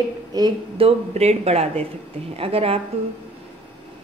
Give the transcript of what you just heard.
एक दो ब्रेड बढ़ा दे सकते हैं। अगर आप।